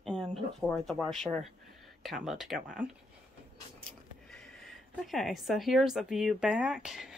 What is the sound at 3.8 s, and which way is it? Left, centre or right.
Speech, centre.